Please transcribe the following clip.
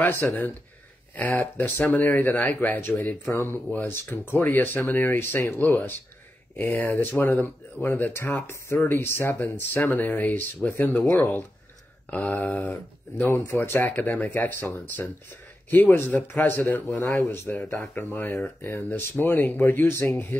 President at the seminary that I graduated from was Concordia Seminary, St. Louis, and it's one of the top 37 seminaries within the world, known for its academic excellence. And he was the president when I was there, Dr. Meyer. And this morning we're using